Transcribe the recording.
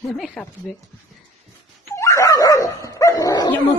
Не ме хапи, бе. Я.